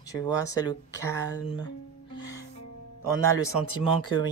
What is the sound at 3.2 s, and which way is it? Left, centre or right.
Speech, centre.